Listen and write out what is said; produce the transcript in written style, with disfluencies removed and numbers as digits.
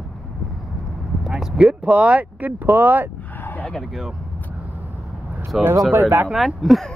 Nice. Good putt. Good putt. Yeah, I got to go. So you guys want to play back nine?